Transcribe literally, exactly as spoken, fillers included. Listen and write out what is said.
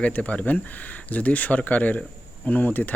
লাগাইতে পারবেন যদি সরকারের অনুমতি থাকে।